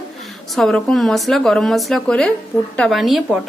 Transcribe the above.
সব রকম মশলা, গরম মশলা করে পুরটা বানিয়ে পটল।